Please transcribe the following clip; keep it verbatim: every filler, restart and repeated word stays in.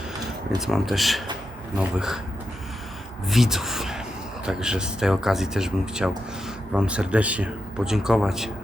Więc mam też nowych widzów. Także z tej okazji też bym chciał Wam serdecznie podziękować.